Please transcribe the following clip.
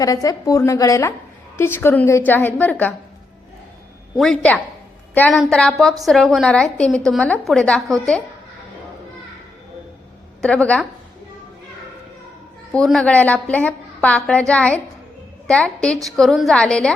करायचं आहे, पूर्ण गळ्याला टिच करून घ्यायचे आहेत बरं का उलट्या. त्यानंतर आपोआप सरळ होणार आहे, ते मी तुम्हाला पुढे दाखवते. तर बघा, पूर्ण गळ्याला आपल्या ह्या पाकळ्या ज्या आहेत त्या टिच करून झालेल्या.